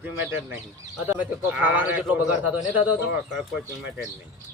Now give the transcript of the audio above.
કિંમત જ નહીં. હા, તમે તે કોઈ ખાવાનો જેટલો બગાડ થતો નહીં થતો હતો? કોઈ કિંમત જ નહીં.